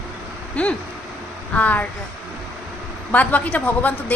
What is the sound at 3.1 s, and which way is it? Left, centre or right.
A woman's voice, left.